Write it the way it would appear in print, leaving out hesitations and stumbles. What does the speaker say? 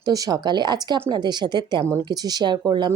তো সকালে আজকে আপনাদের সাথে তেমন কিছু শেয়ার করলাম।